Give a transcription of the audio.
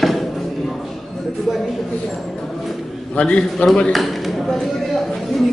ہاں جی، کرو بھاجی۔